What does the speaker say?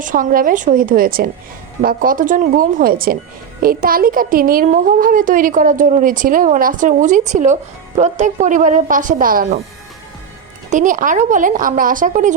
সংগ্রামে শহীদ হয়েছেন বা কতজন গুম হয়েছেন। এই তালিকাটি নির্মোহভাবে তৈরি করা জরুরি ছিল এবং রাষ্ট্রের উচিত ছিল প্রত্যেক পরিবারের পাশে দাঁড়ানো। তিনি আরও বলেন, আমরা আশা করি।